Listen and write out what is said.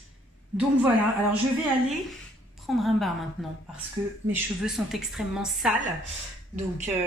Donc voilà, alors je vais aller prendre un bain maintenant parce que mes cheveux sont extrêmement sales. Donc